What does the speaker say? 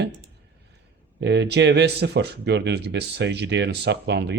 CV0 gördüğünüz gibi sayıcı değerin saklandığı.